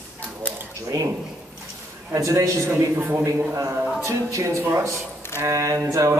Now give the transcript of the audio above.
Your Dream. And today she's going to be performing two tunes for us. And I would